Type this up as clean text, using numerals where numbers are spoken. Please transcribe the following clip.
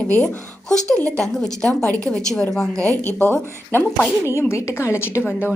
ஹாஸ்டலில் தங்க வச்சு தான் படிக்க வச்சு வருவாங்க. இப்போ நம்ம பையனையும் வீட்டுக்கு அழைச்சிட்டு வந்தோம்.